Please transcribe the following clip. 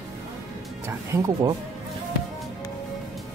자, 헹구고.